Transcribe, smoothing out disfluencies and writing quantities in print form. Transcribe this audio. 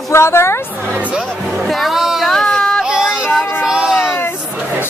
Brothers. What's up? There we go. There he is.